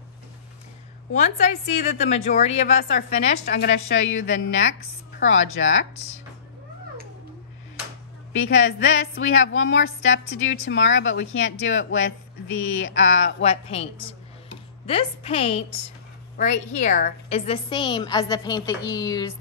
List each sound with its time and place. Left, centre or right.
1.1 s a woman's voice: left
8.3 s a woman's voice: left
13.4 s a woman's voice: centre
14.9 s a woman's voice: centre